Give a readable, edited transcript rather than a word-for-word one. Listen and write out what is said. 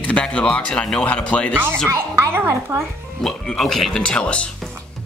The back of the box and I know how to play. This is I know how to play. Well, okay, then tell us.